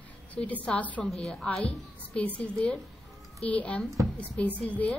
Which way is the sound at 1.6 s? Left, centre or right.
Centre.